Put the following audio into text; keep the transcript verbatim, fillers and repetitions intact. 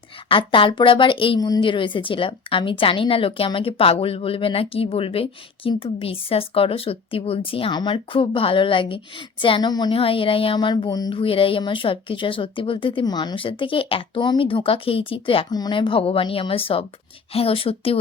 আর তারপর আবার এই মন্দিরও এসেছিলাম। আমি জানি না লোকে আমাকে পাগল বলবে না কি বলবে, কিন্তু বিশ্বাস করো, সত্যি বলছি, আমার খুব ভালো লাগে। যেন মনে হয় এরাই আমার বন্ধু, এরাই আমার সব কিছু। আর সত্যি বলতে কি, মানুষের থেকে এত আমি ধোঁকা খেয়েছি, তো এখন মনে হয় ভগবানই আমার সব। হ্যাঁ গো, সত্যি।